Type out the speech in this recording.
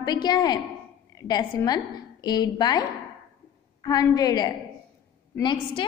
पे क्या है, डेसिमल 8/100 है। नेक्स्ट।